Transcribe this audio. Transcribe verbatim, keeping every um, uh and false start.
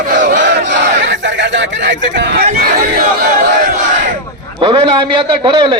म्हणून आम्ही आता ठरवलंय.